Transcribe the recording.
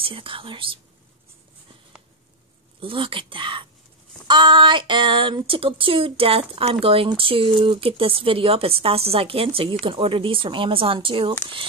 See the colors? Look at that. I am tickled to death. I'm going to get this video up as fast as I can so you can order these from Amazon too.